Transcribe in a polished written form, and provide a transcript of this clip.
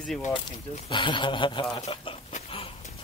Easy walking, just.